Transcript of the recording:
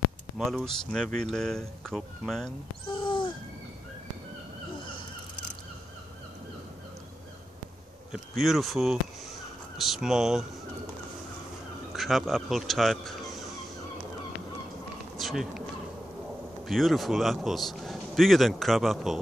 Malus Neville Copeman. A beautiful small crab apple type tree. Beautiful apples, bigger than crab apple.